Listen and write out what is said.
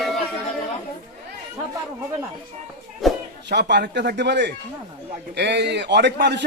সাপ আর হবে না। সাপ আরেকটা থাকতে পারে। এই অনেক মানুষ।